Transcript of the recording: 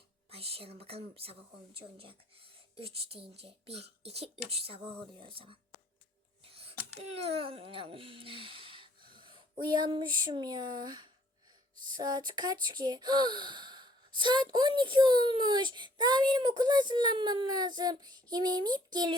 Başlayalım bakalım sabah olunca oyuncak. 3 deyince 1, 2, 3 sabah oluyor o zaman. Uyanmışım ya. Saat kaç ki? Saat 12 olmuş. Daha benim okula hazırlanmam lazım. Yemeğimi yiyip geliyorum.